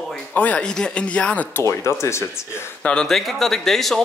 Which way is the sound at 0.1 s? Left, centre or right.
Centre.